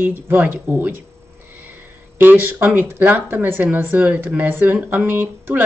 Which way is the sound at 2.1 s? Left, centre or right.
Right.